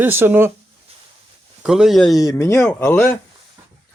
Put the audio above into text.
Написано, коли я її міняв, але.